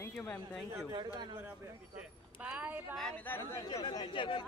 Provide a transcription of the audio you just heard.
Thank you ma'am, thank you. Bye bye.